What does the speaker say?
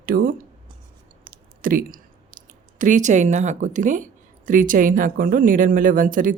2, 3, 3 ಚೈನ್ನ ಹಾಕೋತೀನಿ. 3 ಚೈನ್ ಹಾಕ್ಕೊಂಡು ನೀಡಲ್ ಮೇಲೆ ಒಂದ್ಸರಿ.